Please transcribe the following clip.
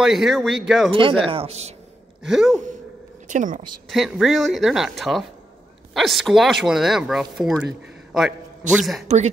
Here we go. Who is that? Tandemaus. Who? Tandemaus. Really? They're not tough. I squashed one of them, bro. 40. All right. What is that?